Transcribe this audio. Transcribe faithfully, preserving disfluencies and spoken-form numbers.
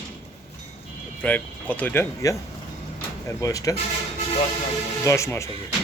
প্রায় কত এটা ইয়া এর বয়সটা? দশ মাস হবে।